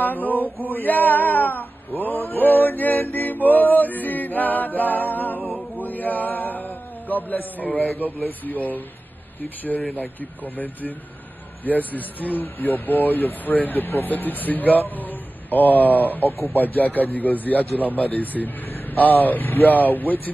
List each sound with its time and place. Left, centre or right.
0.0 s male singing: left
0.3 s male singing: right
0.7 s male singing: left
5.8 s a sound: left
8.0 s speech: left
9.9 s speech: left